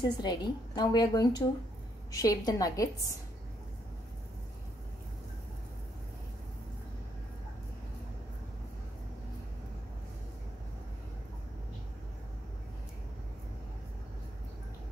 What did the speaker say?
Is ready. Now we are going to shape the nuggets.